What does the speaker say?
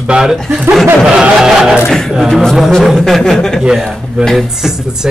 About it. But, You must watch it. Yeah, but it's, let's say.